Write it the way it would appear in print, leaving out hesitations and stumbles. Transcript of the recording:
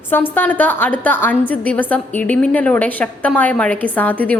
സംസ്ഥാനത്ത് അടുത്ത 5 ദിവസം ഇടിമിന്നലോടെ ശക്തമായ മഴയ്ക്ക് സാധ്യതയുണ്ട്.